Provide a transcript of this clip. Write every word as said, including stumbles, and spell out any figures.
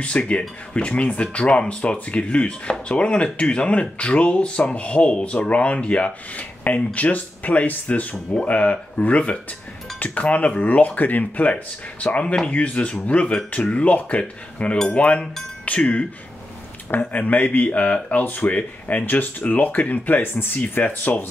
Again, which means the drum starts to get loose. So what I'm gonna do is I'm gonna drill some holes around here and just place this uh, rivet to kind of lock it in place. So I'm gonna use this rivet to lock it. I'm gonna go one, two, and maybe uh, elsewhere, and just lock it in place and see if that solves.